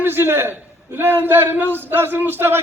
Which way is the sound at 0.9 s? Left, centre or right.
Right.